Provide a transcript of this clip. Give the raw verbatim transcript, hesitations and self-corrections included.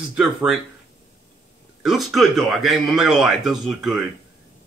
Is different. It looks good though. I'm not gonna lie, it does look good.